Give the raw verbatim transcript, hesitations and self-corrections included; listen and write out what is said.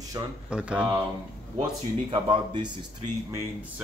Okay. Um, what's unique about this is three main.